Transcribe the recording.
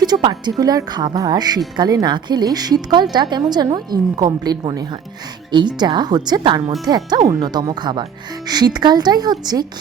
কিছু পার্টিকুলার খাবার শীতকালে না খেলে শীতকালটা কেমন যেন ইনকমপ্লিট মনে হয়। এইটা হচ্ছে তার মধ্যে একটা অন্যতম খাবার। শীতকালটাই হচ্ছে।